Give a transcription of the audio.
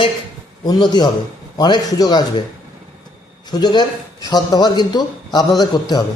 অনেক উন্নতি হবে, অনেক সুযোগ আসবে। সুযোগের সদ্ব্যবহার কিন্তু আপনাদের করতে হবে।